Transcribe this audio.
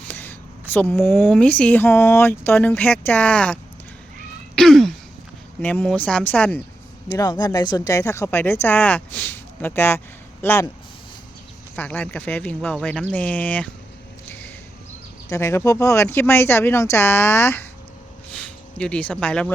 ส้มหมูมีสี่ห่อต่อหนึ่งแพ็คจ้า แหนมหมูสามชั้น พี่น้องท่านใดสนใจทักเข้าไปเด้อจ้า แล้วก็ ฝากร้านกาแฟวิ่งเว้าไว้นำแน่ จั่งใดก็พบพ้อกันคลิปใหม่จ้าพี่น้องจ้า อยู่ดีสำบายร่ำรวย